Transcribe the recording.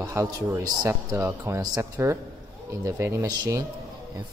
How to reset the coin acceptor in the vending machine. And